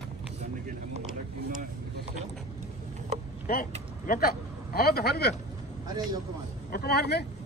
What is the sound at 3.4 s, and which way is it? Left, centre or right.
Speech, left.